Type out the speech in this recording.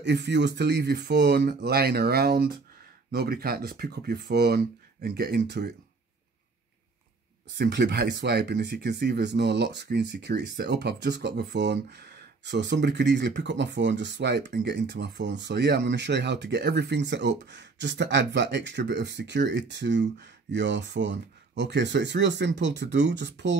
If you was to leave your phone lying around, nobody can't just pick up your phone and get into it simply by swiping. As you can see, there's no lock screen security set up. I've just got the phone, so somebody could easily pick up my phone, just swipe and get into my phone. So yeah, I'm going to show you how to get everything set up just to add that extra bit of security to your phone. Okay, so it's real simple to do. Just pull